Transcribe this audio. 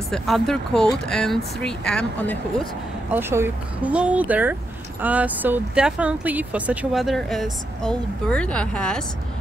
The undercoat and 3M on the hood. I'll show you closer. So definitely for such a weather as Alberta has,